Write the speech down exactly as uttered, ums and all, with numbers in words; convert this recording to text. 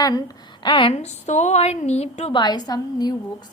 And and so I need to buy some new books.